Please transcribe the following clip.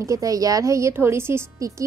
के तैयार है। ये थोड़ी सी स्टिकी।